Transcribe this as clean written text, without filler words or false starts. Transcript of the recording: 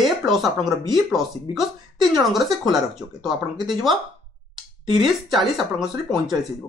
ଏ plus ଆପଣଙ୍କର ବି plus C, because ତିନି ଜଣଙ୍କର ସେ ଖୋଲା ରଖିଛି। ଓକେ, ତ ଆପଣଙ୍କ କେତେ ହେଇଯିବ? 30, 40, ଆପଣଙ୍କର ସରି 45 ହେଇଯିବ।